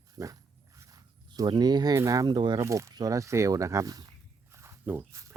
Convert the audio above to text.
นะ สวนนี้ให้น้ำโดยระบบโซลาร์เซลล์นะครับ นู่น